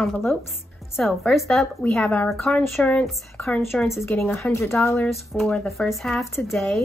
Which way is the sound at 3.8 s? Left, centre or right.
Left.